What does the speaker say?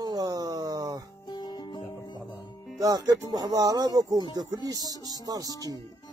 Taɛeqqibt Muḥ Waɛrab akked umeddakel-is Starsky.